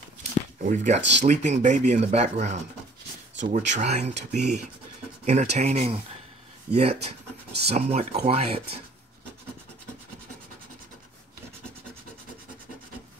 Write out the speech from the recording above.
And we've got sleeping baby in the background. So we're trying to be entertaining, yet somewhat quiet.